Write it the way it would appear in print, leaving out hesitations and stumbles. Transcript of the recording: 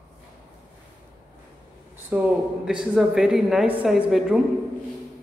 So this is a very nice size bedroom.